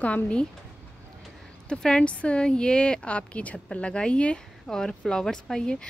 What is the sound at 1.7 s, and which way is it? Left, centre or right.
Speech, centre.